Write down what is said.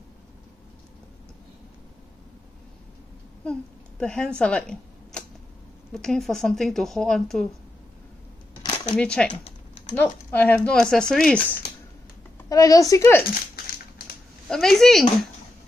The hands are like looking for something to hold on to. Let me check. Nope, I have no accessories. And I got a secret. Amazing!